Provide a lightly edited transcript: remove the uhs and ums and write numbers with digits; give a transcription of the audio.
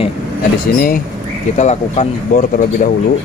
Nah, di sini kita lakukan bor terlebih dahulu.